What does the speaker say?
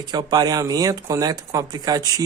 Aqui é o pareamento, conecta com o aplicativo.